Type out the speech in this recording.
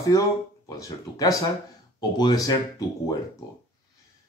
Puede ser tu casa o puede ser tu cuerpo.